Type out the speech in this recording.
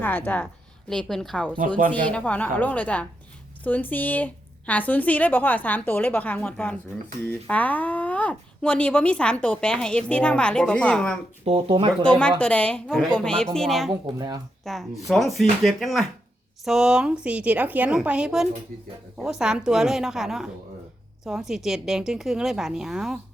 ค่ะจ้ะเลขเพิ่นเข้า04นะพ่อเนาะเอาลงเลยจ้ะ04 504เลยบ่พ่อสามตัวเลยบ่ค่ะงวดก่อน 04 ป้าดงวดนี้บ่มีสามตัวแปะให้ FC ทางบ้านเลยบ่พ่อ ตัวมาก ตัวมักตัวใดวงกลมให้ FC เนี่ย วงกลมเลยเอา จ้ะ 247ยังไง 247เอาเขียนลงไปให้เพิ่นโอ้สามตัวเลยเนาะค่ะเนาะ247แดงจึงครึ่งเลยบาดนี้เอา